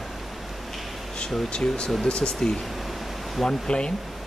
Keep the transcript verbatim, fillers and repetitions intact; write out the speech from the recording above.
Show it to you. So this is the one plane.